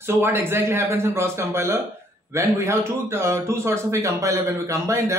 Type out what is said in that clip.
So what exactly happens in cross compiler? When we have two sorts of a compiler, when we combine them,